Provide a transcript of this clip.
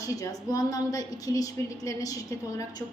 Başlayacağız. Bu anlamda ikili işbirliklerine şirket olarak çok